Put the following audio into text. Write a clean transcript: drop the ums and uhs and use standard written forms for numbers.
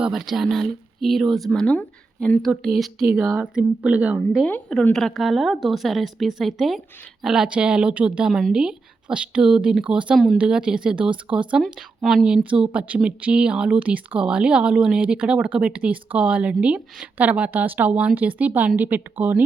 Our channel. ఈరోజు మనం ఎంతో టేస్టీగా సింపుల్గా ఉండే రెండు రకాల దోశ రెసిపీస్ అయితే ఎలా చేయాలో చూద్దామండి. ఫస్ట్ దీనికోసం ముందుగా చేసే దోశ కోసం ఆనియన్స్, పచ్చిమిర్చి, ఆలు తీసుకోవాలి. ఆలు అనేది ఇక్కడ ఉడకబెట్టి తీసుకోవాలండి. తర్వాత స్టవ్ ఆన్ చేసి బాండి పెట్టుకొని.